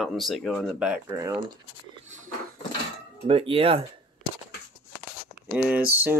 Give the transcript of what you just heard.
Mountains that go in the background. But yeah, as soon